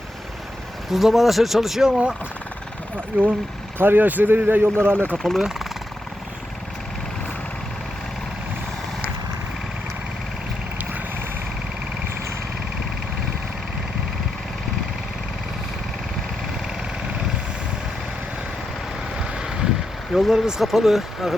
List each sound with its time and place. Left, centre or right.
0.9 s speech: centre
3.1 s speech: right
5.1 s speech: centre
5.4 s speech: centre
19.3 s vehicle: centre
20.1 s speech: centre